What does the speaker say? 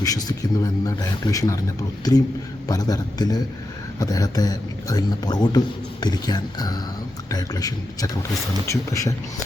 വിശ്വസിക്കുന്നുവെന്ന് Diocletian അറിഞ്ഞപ്പോൾ ഒത്തിരി പലതരത്തിൽ അദ്ദേഹത്തെ അതിൽ നിന്ന് പുറകോട്ട് തിരിക്കാൻ ഡയോക്ലീഷ്യൻ ചക്രവർത്തി ശ്രമിച്ചു. പക്ഷേ